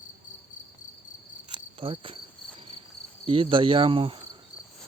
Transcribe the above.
Так. І даємо.